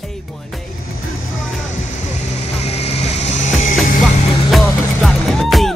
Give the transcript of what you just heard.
A1A. Rockin' lovers, driving Lamborghini.